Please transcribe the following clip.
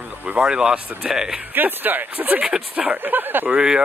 We've already lost a day. Good start. It's a good start. We